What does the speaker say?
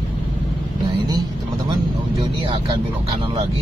Nah ini teman-teman, Om Joni akan belok kanan lagi.